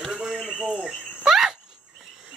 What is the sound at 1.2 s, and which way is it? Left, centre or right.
Cricket, centre.